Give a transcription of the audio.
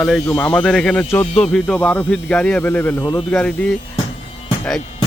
আলাইকুম। আমাদের এখানে 14 ফিট ও 12 ফিট গাড়ি অ্যাভেলেবেল। হলুদ গাড়িটি।